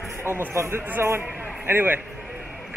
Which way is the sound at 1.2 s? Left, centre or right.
Right.